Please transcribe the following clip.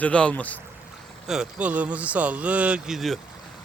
De almasın. Evet, balığımızı saldık, gidiyor.